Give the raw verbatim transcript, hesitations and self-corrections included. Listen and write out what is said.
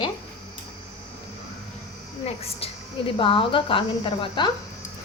Next ఇది బాగా కాగిన తర్వాత.